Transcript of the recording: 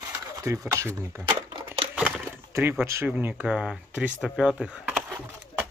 Три подшипника. Три подшипника 305-х.